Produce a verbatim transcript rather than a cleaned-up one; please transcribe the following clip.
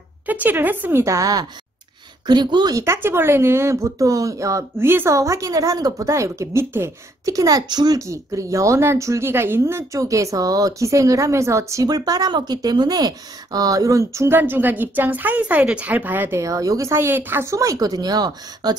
퇴치를 했습니다. 그리고 이 깍지벌레는 보통 어, 위에서 확인을 하는 것보다 이렇게 밑에, 특히나 줄기, 그리고 연한 줄기가 있는 쪽에서 기생을 하면서 즙을 빨아먹기 때문에 어, 이런 중간중간 잎장 사이사이를 잘 봐야 돼요. 여기 사이에 다 숨어 있거든요. 어,